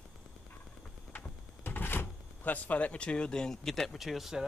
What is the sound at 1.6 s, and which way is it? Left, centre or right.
Speech, left.